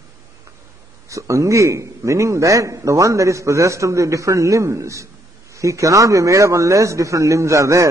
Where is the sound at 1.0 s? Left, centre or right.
Right.